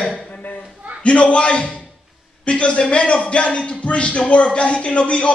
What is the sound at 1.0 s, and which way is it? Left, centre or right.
Speech, left.